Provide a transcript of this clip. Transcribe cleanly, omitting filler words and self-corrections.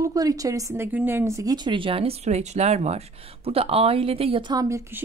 İçerisinde günlerinizi geçireceğiniz süreçler var. Burada ailede yatan bir kişi